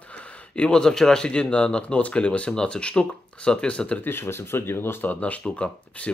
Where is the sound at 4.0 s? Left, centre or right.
Left.